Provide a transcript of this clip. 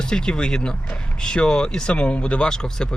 Настільки вигідно, що і самому буде важко все.